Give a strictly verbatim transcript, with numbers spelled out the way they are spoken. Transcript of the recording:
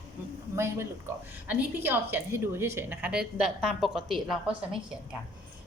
ไม่ไม่หลุดกรอบ อันนี้พี่ออเขียนให้ดูเฉยๆนะคะได้ตามปกติเราก็จะไม่เขียนกัน